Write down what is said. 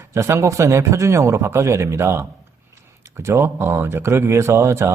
자, 쌍곡선의 표준형으로 바꿔줘야 됩니다. 그죠? 자, 그러기 위해서, 자,